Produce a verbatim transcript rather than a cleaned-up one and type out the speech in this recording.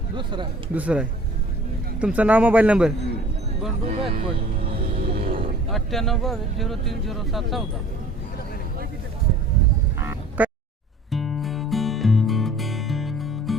दुसरा. दुसरा आहे. तुमचं नाव, मोबाईल नंबर? बंडू गायकवाड, अठ्ठ्याण्णव बावीस झिरो तीन झिरो सात चौदा. काय?